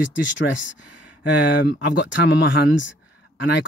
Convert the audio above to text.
Distress. I've got time on my hands and I